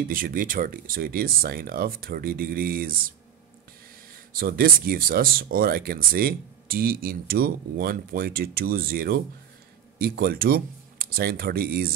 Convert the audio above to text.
This should be 30. So it is sine of 30 degrees. So this gives us, or I can say T into 1.20 equal to sine 30 is